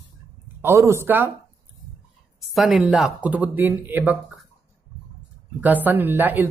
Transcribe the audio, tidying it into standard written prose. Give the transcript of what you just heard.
और उसका सन in law Qutubuddin Aibak का सन इन लॉ।